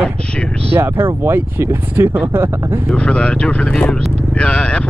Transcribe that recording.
Shoes. Yeah, a pair of white shoes too. Do it for the views.